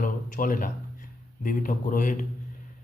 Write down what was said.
চলে না। বিভিন্ন গ্রহের।